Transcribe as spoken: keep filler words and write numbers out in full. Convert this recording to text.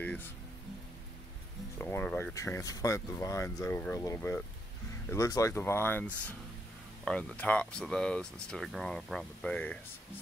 These. So I wonder if I could transplant the vines over a little bit. It looks like the vines are in the tops of those instead of growing up around the base.